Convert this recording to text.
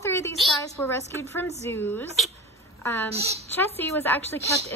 Three of these guys were rescued from zoos. Chessy was actually kept